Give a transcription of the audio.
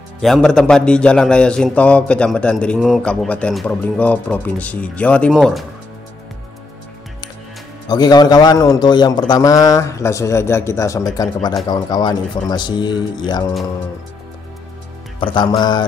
yang bertempat di Jalan Raya Sinto, Kecamatan Dringu, Kabupaten Probolinggo, Provinsi Jawa Timur. Oke kawan-kawan, untuk yang pertama langsung saja kita sampaikan kepada kawan-kawan informasi yang pertama.